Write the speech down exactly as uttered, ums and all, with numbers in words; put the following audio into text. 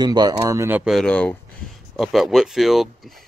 By Armin up at uh, up at Whitfield.